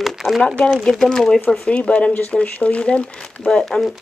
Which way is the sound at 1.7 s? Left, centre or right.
Left.